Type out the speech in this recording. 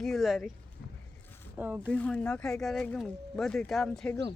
Regularly તો ભીહું નખાઈ કરે ગયું, બધું કામ થઈ ગયું.